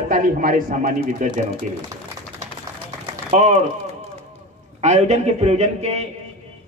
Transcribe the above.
ताली हमारे सामान्य विद्वज्जनों के लिए। और आयोजन के प्रयोजन के।